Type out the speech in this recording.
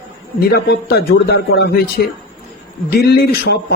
নিরাপত্তা জোরদার করা হয়েছে। দিল্লির সব।